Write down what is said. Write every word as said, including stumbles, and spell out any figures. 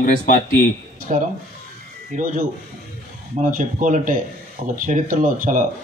Congress party. నమస్కారం. ఈరోజు మనం చెప్పుకోవాలంటే ఒక చరిత్రలో చాలా.